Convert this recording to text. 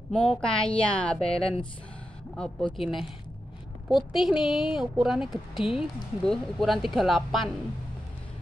Mokaya balance apa gini putih nih, ukurannya gede, mbuh ukuran 38.